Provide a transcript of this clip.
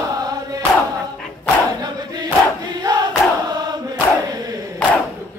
لیا۔ زینب دی اکھیاں سامنے۔